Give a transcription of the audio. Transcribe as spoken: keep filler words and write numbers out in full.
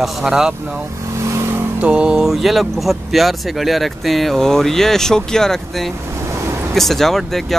ख़राब ना हो। तो ये लोग बहुत प्यार से गाड़ियाँ रखते हैं और ये शौकिया रखते हैं कि सजावट देख के।